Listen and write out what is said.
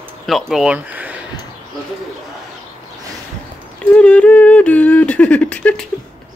Not gone.